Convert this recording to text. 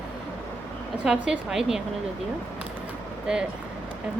সব শেষ হয়নি এখনও যদিও। তা এখন।